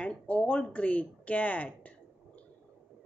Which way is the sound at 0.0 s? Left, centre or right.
Centre.